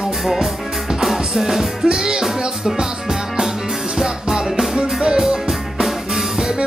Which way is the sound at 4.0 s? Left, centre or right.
Centre.